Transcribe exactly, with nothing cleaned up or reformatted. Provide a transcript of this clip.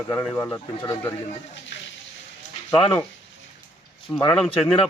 ఘన నివాళులర్పించడం జరిగింది. తాను మరణం చెందిన.